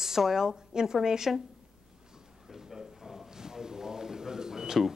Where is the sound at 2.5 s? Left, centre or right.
Centre.